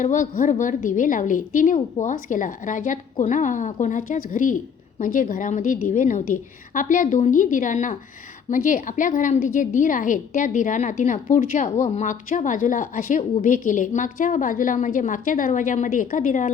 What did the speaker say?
सर्व घरभर दिवे लावले. तिने उपवास केला. राज्यात कोणाच्याच घरी म्हणजे घरामध्ये दिवे नव्हते. आपल्या दोन्ही दिरांना म्हणजे आपल्या घरामध्ये जे दीर आहेत त्या दिरांना तिनं पुढच्या व मागच्या बाजूला असे उभे केले. मागच्या बाजूला म्हणजे मागच्या दरवाजामध्ये एका दिराला.